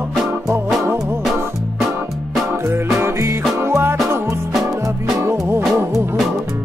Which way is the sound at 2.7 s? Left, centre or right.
Right.